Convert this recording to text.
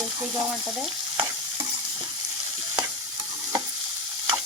టేస్టీగా ఉంటుంది.